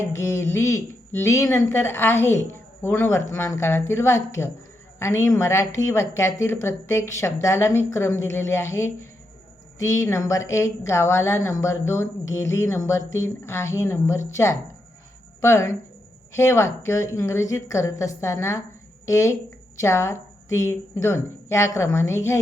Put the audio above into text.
गेली, ली नंतर आहे, पूर्ण वर्तमान काळातील वाक्य. आणि मराठी वाक्यातील प्रत्येक शब्दाला मी क्रम दिलेले आहे. ती नंबर 1 गावाला, नंबर 2 गेली, नंबर 3 आहे, नंबर 4. पण हे वाक्य इंग्रजीत करत असताना 1, 4, 3, 2 या क्रमाने घ्यायचे.